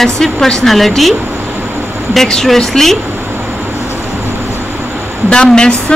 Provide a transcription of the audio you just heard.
Personality dexterously. The mason.